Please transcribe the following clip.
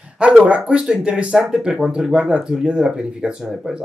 Allora, questo è interessante per quanto riguarda la teoria della pianificazione del paesaggio.